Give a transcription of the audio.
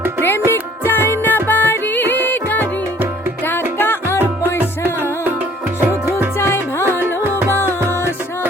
প্রেমিক চাই না বাড়ি গাড়ি টাকা আর পয়সা, শুধু চাই ভালোবাসা।